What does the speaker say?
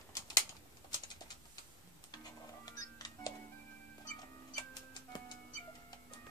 (no speech)